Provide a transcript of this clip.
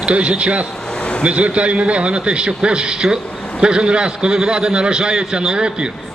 В той же час ми звертаємо увагу на те, що кожен раз, коли влада наражається на опір,